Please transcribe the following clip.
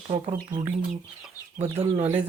Proper ब्रुडिंगबद्दल knowledge.